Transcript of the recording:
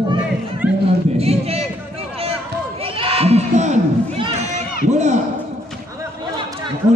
Fernandez. Abistan. Wala. Ako.